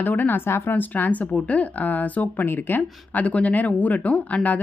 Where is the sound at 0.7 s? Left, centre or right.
Left.